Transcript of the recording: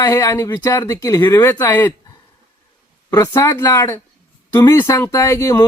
आहे आणि विचार देखील हिरवेच आहेत. प्रसाद लाड, तुम्ही सांगताय की.